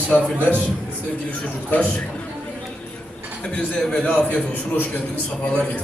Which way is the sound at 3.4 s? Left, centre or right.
Centre.